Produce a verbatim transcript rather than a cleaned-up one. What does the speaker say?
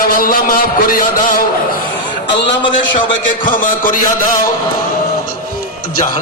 আল্লাহ মাফ করিয়া দাও। আল্লাহ আমাদের সবাইকে ক্ষমা করিয়া দাও। জাহান।